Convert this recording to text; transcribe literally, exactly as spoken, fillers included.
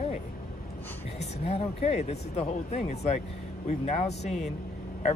It's not okay. This is the whole thing. It's like we've now seen.